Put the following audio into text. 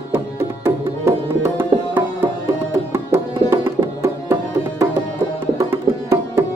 (no speech)